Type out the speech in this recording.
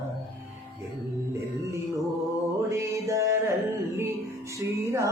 ಎಲ್ಲೆಲ್ಲಿ ನೋಡಿದರಲ್ಲಿ ಶ್ರೀರಾಮ.